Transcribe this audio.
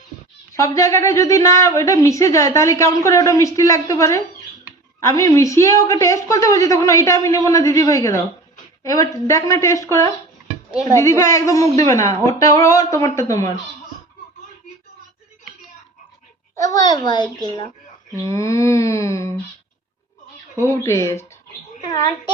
সব জায়গাটা যদি না এটা মিশে যায় তাহলে কেমন করে ওটা মিষ্টি লাগতে পারে? আমি মিশিয়ে ওকে টেস্ট করতে বলছি, তখন এইটা আমি নেবো না, দিদিভাইকে দাও। এবার দেখ না টেস্ট করা। দিদিভাই একদম মুখ দেবে না, ওরটা ওর, তোমারটা তোমার। এবার ভয় দিল। খুব টেস্ট।